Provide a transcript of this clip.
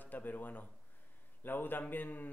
Pero bueno, la U también.